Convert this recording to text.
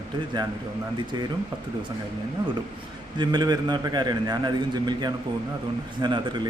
ജാനുവരി 1-ാം തീയതി ചേരും, 10 ദിവസം കഴിഞ്ഞ് കഴിഞ്ഞാൽ വിടും. ജിമ്മിൽ വരുന്നവരുടെ കാര്യമാണ്. ഞാൻ അധികം ജിമ്മിലേക്കാണ് പോകുന്നത്, അതുകൊണ്ടാണ് ഞാനത് റിലേറ്റ്.